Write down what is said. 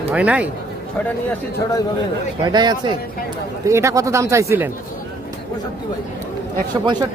হয় নাই? ছয়টা নিয়ে আসছি, ছয়টাই ভাবে। ছয়টাই আছে। তো এটা কত দাম চাইছিলেন? 65 ভাই। 165।